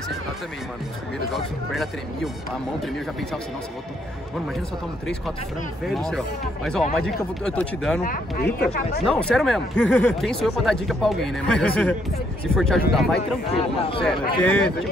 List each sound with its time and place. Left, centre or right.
1.3 s speech: centre
5.9 s speech: centre
8.0 s speech: left
9.0 s speech: centre
13.5 s speech: left
14.4 s speech: centre